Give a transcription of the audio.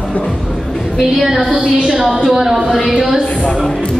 Indian Association of Tour Operators.